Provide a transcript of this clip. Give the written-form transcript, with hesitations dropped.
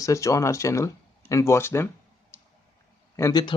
Search on our channel and watch them. And the